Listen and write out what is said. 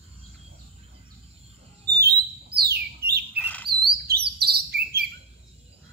(no speech)